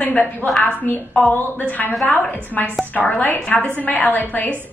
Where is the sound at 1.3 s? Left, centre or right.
Left.